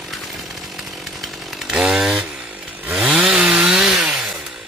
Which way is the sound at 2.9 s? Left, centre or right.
Right.